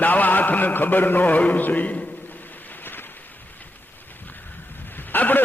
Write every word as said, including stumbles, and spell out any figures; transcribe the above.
ડાવા હાથને ખબર ન હોવી જોઈએ. આપણે.